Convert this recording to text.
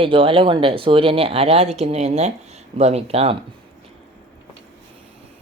ജ്വാല കൊണ്ട് സൂര്യനെ ആരാധിക്കുന്നു എന്ന് ഉപമിക്കാം.